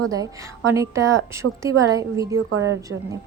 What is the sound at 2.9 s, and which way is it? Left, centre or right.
Speech, right.